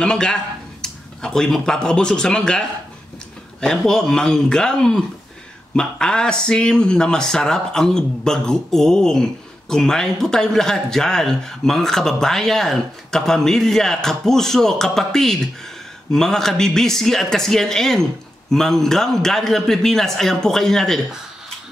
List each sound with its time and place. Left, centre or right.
0.0 s speech: centre
3.6 s a man's voice: centre